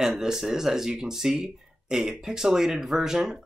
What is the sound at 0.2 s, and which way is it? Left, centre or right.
Speech, centre.